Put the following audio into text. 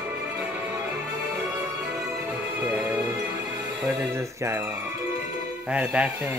Okay, what does this guy want? I had a bad feeling.